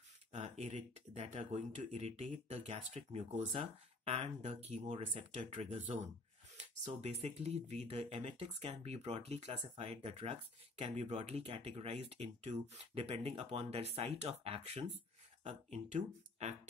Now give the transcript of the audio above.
that are going to irritate the gastric mucosa and the chemoreceptor trigger zone. So basically, the emetics can be broadly classified, the drugs can be broadly categorized into, depending upon their site of actions, into